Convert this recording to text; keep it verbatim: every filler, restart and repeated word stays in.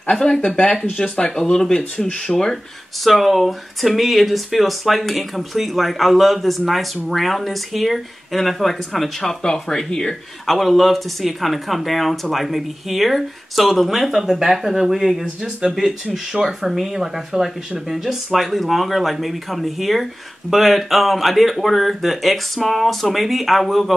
I feel like the back is just like a little bit too short. So to me, it just feels slightly incomplete. Like I love this nice roundness here, and then I feel like it's kind of chopped off right here. I would have loved to see it kind of come down to like maybe here. So the length of the back of the wig is just a bit too short for me. Like I feel like it should have been just slightly longer, like maybe come to here. But um, I did order the X small, so maybe I will go